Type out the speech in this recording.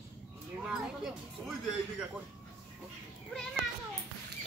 ওই যে এইদিকে।